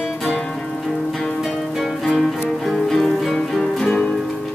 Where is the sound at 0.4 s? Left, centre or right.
Centre.